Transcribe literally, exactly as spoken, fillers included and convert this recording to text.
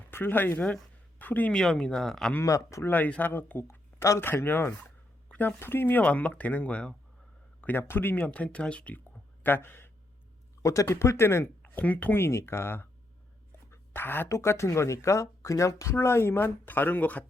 플라이를 프리미엄이나 암막 플라이 사갖고 따로 달면 그냥 프리미엄 암막 되는 거예요. 그냥 프리미엄 텐트 할 수도 있고. 그러니까 어차피 폴대는 공통이니까 다 똑같은 거니까 그냥 플라이만 다른 거.